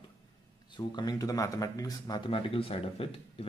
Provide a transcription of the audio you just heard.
So coming to the mathematical side of it,